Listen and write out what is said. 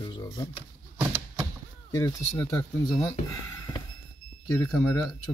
Oradan. Geri vitesine taktığım zaman geri kamera çok